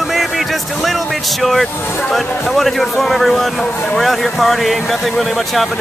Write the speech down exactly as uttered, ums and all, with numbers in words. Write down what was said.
May be just a little bit short, but I wanted to inform everyone that we're out here partying. Nothing really much happened.